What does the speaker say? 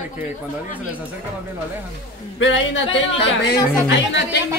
Que cuando alguien se les acerca, más bien lo alejan. Pero hay una técnica. Hay una técnica.